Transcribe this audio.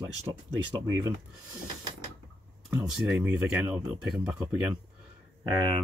Like they stop moving. And obviously they move again, it'll pick them back up again.